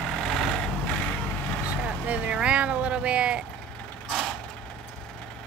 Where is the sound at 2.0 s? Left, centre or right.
Right.